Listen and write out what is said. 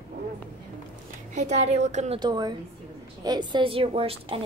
Hey, Daddy, look on the door. It says your worst enemy.